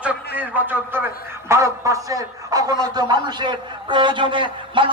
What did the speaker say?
36 বছর ধরে ভারতবর্ষের অগণিত মানুষের প্রয়োজনে।